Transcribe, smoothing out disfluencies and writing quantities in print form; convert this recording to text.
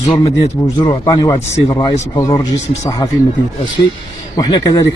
زور مدينة بوجدور وأعطاني وعد السيد الرئيس بحضور الجسم الصحفي لمدينة اسفي، وحنا كذلك.